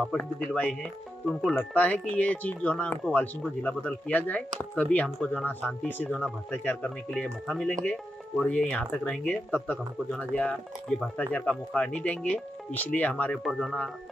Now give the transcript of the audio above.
वापस भी दिलवाए हैं। तो उनको लगता है कि ये चीज़ जो है ना उनको वालसिंह को जिला बदल किया जाए तभी हमको जो है ना शांति से जो है ना भ्रष्टाचार करने के लिए मौका मिलेंगे और ये यहाँ तक रहेंगे तब तक हमको जो है ना ये भ्रष्टाचार का मौका नहीं देंगे। इसलिए हमारे ऊपर जो है ना।